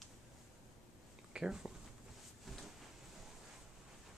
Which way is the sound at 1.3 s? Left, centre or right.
Centre.